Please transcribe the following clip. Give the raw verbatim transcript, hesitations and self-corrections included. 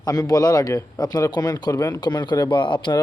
আমি বলার আগে আপনারা কমেন্ট করবেন, কমেন্ট করে বা আপনারা।